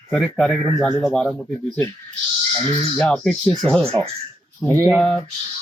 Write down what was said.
Correct कार्यक्रम झालेला बारामतीत दिसेल आणि या अपेक्षेसह तुमच्या.